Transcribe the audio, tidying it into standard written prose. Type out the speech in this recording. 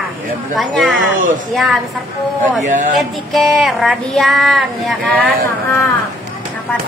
Ya, Mr. Banyak. Pus. Ya, Mr. Pus. Radian. Katy Care, Radian, ya kan. Nah, pasti.